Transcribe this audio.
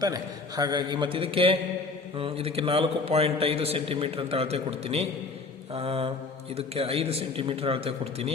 ತಾನೆ? ಹಾಗಾಗಿ ಮತ್ತು ಇದಕ್ಕೆ 4.5 ಸೆಂಟಿಮೀಟ್ರ್ ಅಂತ ಅಳತೆ ಕೊಡ್ತೀನಿ. ಇದಕ್ಕೆ 5 ಸೆಂಟಿಮೀಟ್ರ್ ಅಳತೆ ಕೊಡ್ತೀನಿ.